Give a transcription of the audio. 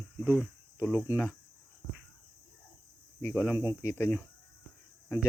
Doon, tulog na. Hindi ko alam kung kita nyo. Andiyan.